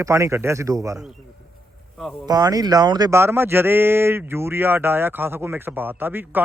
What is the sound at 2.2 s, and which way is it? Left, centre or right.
A man's voice, centre.